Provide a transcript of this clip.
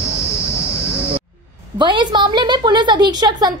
वहीं इस मामले में पुलिस अधीक्षक।